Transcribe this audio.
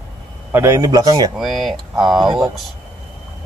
Ada ini belakang ya? W, AUX.